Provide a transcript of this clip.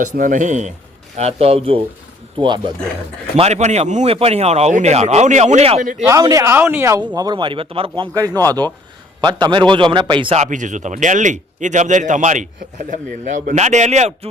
પ્રશ્ન નહીં, આ તો આવજો, તું આ બાજુ. મારે પણ નહીં, હું એ પણ નહીં આવવાનો, આવું નહીં આવવાનું, આવું નહીં, આવું નહીં આવું, આવું નહીં, આવું નહીં આવું. ખબર મારી વાત, તમારું કામ કરીશ ન વાંધો, પણ તમે રોજ અમને પૈસા આપી જજો તમે ડેલી, એ જવાબદારી તમારી. અલ્યા મેલના. ના, ડેલી.